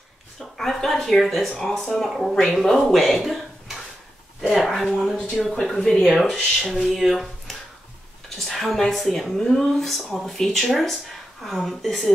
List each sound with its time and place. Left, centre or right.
0.6 s speech: centre
5.1 s speech: centre
5.4 s speech: centre
6.7 s speech: centre
8.4 s speech: centre
9.4 s speech: centre